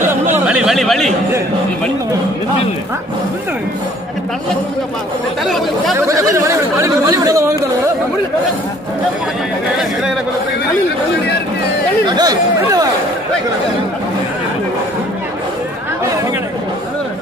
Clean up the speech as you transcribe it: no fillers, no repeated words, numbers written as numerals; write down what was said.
வழி வழி வழி.